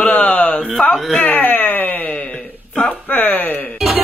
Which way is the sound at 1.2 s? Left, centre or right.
Left.